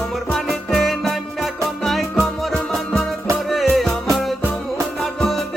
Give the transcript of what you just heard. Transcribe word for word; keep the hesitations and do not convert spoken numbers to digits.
কোমর পানিতে নামিয়া কনাই কোমর মাঞ্জন করে আমার যমুনা জল।